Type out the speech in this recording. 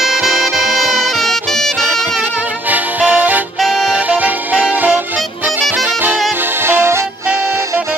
(no speech)